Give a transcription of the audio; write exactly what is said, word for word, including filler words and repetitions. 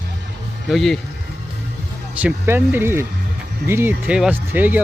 여기 지금 밴들이 미리 대 와서 대기하고.